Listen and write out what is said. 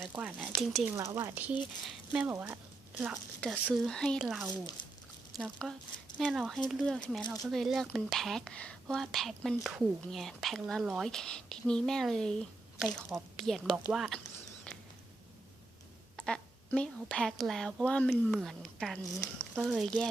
กว่านะ จริงๆแล้วอะที่แม่บอกว่าเราจะซื้อให้เรา แล้วก็แม่เราให้เลือกใช่ไหมเราก็เลยเลือกเป็นแพ็คเพราะว่าแพ็คมันถูกไงแพ็คละ100ทีนี้แม่เลยไปขอเปลี่ยนบอกว่า อะไม่เอาแพ็คแล้วเพราะว่ามันเหมือนกันก็เลยแยก